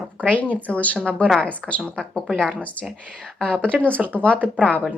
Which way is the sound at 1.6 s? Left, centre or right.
Centre.